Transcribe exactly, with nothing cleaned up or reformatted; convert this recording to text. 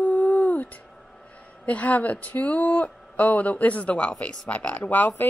They have a two, oh, the, this is the wow face, my bad. Wow face.